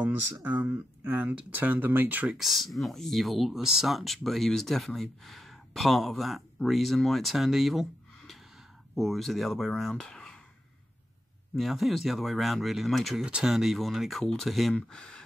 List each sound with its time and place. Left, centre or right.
0.0 s speech: right
0.7 s speech: right
2.3 s speech: centre
8.9 s speech: centre
11.7 s speech: centre
14.9 s speech: centre